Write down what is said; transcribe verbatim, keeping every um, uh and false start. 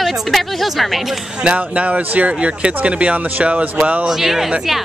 It's the Beverly Hills Mermaid. Now, now is your, your kid's going to be on the show as well? She is, yeah.